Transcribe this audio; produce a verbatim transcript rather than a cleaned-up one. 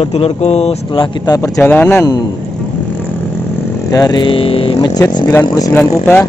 Dulur-dulurku, setelah kita perjalanan dari Masjid sembilan puluh sembilan Kubah.